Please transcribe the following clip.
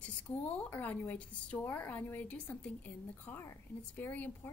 To school or on your way to the store or on your way to do something in the car. And it's very important.